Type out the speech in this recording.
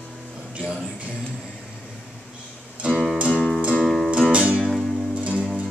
Of Johnny Cash.